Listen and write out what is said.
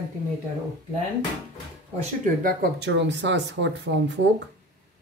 Cm ott lent. Ha a sütőt bekapcsolom, 160 fok.